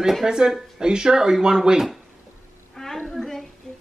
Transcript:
Today, Treyson? Are you sure, or you want to wait? I'm good.